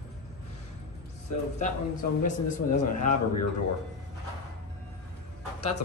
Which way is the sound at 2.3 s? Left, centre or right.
Left.